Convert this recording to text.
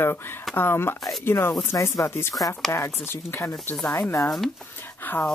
So, you know, what's nice about these craft bags is you can kind of design them how